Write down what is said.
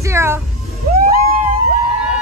0.